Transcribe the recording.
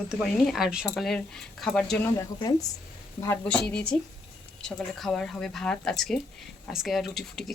করতে পারিনি। আর সকালের খাবার জন্য দেখো ফ্রেন্ডস, ভাত বসিয়ে দিয়েছি। সকালে খাবার হবে ভাত আজকে। আজকে আর রুটি ফুটি।